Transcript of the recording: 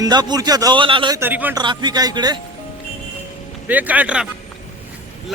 इंदापूरच्या जवळ आलोय तरी पण ट्रॅफिक आहे इकडे, बेकार ट्रॅफिक.